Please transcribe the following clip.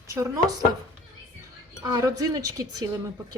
Чорнослив, а родзиночки цілими поки.